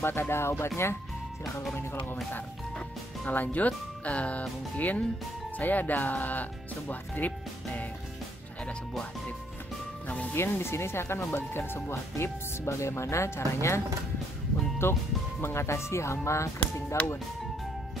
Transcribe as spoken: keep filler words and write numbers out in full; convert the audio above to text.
Ada obatnya, silahkan komen di kolom komentar. Nah lanjut, eh, mungkin saya ada sebuah trip, eh saya ada sebuah trip. Nah mungkin di sini saya akan membagikan sebuah tips bagaimana caranya untuk mengatasi hama keriting daun.